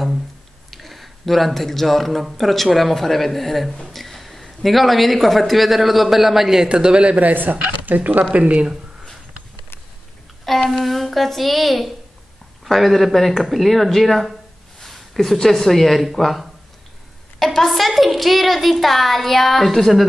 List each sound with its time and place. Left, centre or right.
0.7 s a man's voice: centre
6.7 s speech: right
7.2 s speech: right
10.4 s speech: centre
14.8 s a sound: centre
15.4 s speech: centre